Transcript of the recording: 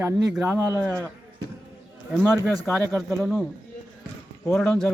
అన్ని గ్రామాల ఎంఆర్పిఎస్ కార్యకర్తలను కోరడం జరుగుతుంది.